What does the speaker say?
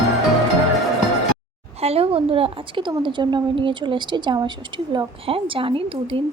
Hello বন্ধুরা, আজকে তোমাদের জন্য আমি নিয়ে চলে এসেছি জামাই ষষ্ঠী ব্লগ। হ্যাঁ জানি দুদিন।